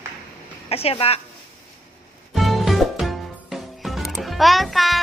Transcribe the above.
Kasih ya, Pak. Welcome.